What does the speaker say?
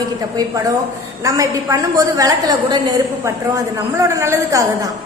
கிட்ட போய் படும். நம்ம இப்படி பண்ணும்போது விளக்குல கூட நெருப்பு பட்டுரும். அது நம்மளோட நல்லதுக்காக தான்.